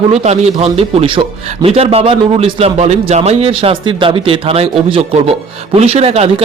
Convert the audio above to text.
হলো তা নিয়ে ধন্দে পুলিশও। মৃতার বাবা নুরুল ইসলাম বলেন, জামাইয়ের শাস্তির দাবিতে থানায় অভিযোগ করব। পুলিশের এক আধিকারিক।